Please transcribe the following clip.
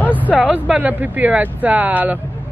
Also, husband not prepare at all.